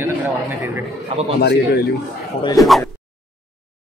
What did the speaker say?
मेरा one of my favourite. आपका कौन सा हमारी एक ले लूँ।